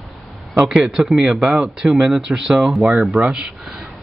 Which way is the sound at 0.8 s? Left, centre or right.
Centre.